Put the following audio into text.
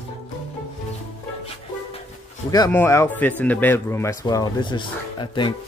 We got more outfits in the bedroom as well. This is, I think,